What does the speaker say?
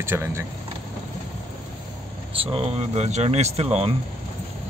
Challenging. So the journey is still on.